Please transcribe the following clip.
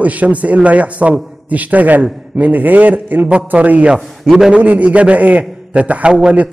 الشمس إيه اللي هيحصل؟ تشتغل من غير البطارية. يبقى نقول الإجابة إيه؟ تتحول.